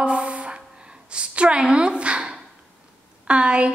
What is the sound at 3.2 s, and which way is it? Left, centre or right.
Speech, right.